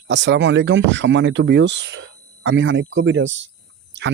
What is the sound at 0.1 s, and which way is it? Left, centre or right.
Speech, right.